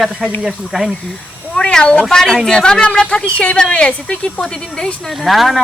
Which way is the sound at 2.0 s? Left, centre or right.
Centre.